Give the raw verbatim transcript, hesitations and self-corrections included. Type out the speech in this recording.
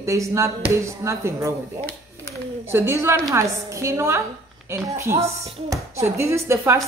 There's not there's nothing wrong with it. So this one has quinoa and peas. So this is the first.